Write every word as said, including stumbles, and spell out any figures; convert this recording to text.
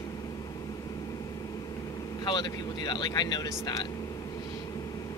How other people do that. Like, I noticed that.